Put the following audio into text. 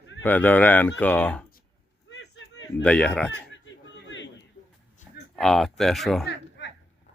Федоренко дає грати. А те, що